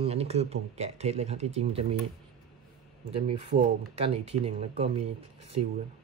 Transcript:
อันนี้คือผมแกะ test เลยครับที่จริงมันจะมีโฟมกั้นอีกทีหนึ่งแล้วก็มีซีล